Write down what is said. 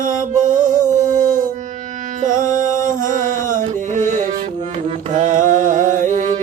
কাহারে শুধাই।